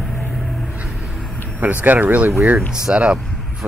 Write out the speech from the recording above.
But it's got a really weird setup.